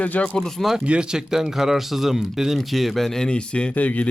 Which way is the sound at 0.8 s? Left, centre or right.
Right.